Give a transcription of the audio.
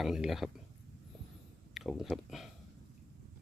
งนี่แหละครับ ขอบคุณครับ